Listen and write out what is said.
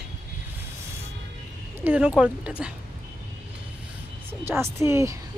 ಇದನ್ನು ಕೊಳ್ದ್ಬಿಟ್ಟಿದೆ. ಸೊ ಜಾಸ್ತಿ.